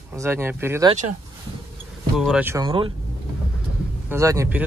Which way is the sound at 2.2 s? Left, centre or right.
Centre.